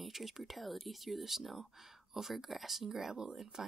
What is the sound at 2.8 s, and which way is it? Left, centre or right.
Speech, right.